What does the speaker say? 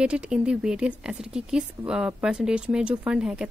In the various asset की किस percentage में जो फंड है।